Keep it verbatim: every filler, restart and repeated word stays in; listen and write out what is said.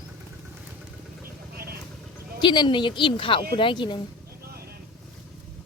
กินอันนี้อยากอิ่มข้าวผู้ได้กินอันนี้